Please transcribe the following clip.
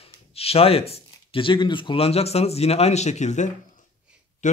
Şayet gece gündüz kullanacaksanız yine aynı şekilde.